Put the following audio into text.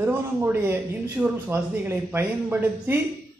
நிறுவனங்களுடைய insurance வசதிகளை பயன்படுத்தி.